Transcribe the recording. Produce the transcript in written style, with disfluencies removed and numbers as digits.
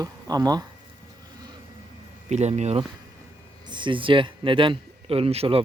Ama bilemiyorum. Sizce neden ölmüş olabilir?